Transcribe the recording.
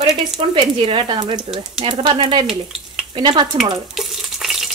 1 teaspoon പെരുംജീരകം കേട്ടോ നമ്മളെടുത്തത്, നേരത്തെ പറഞ്ഞിട്ടുണ്ടായിരുന്നില്ലേ. പിന്നെ പച്ചമുളക്.